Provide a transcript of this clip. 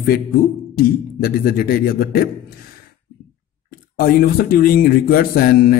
Fed to T, that is the data area of the tape. A universal Turing requires an